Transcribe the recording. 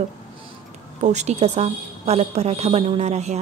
पौष्टिक असा पालक पराठा बनवणार आहे.